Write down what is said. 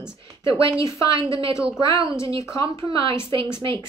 That when you find the middle ground and you compromise, things make